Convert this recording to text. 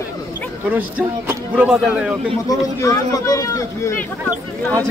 결혼식장? 물어봐 달래요. 조금만 떨어질게요. 조금만 떨어질게요. 뒤에. 아,